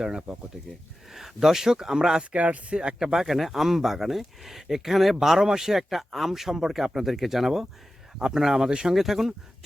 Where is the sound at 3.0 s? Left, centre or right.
Centre.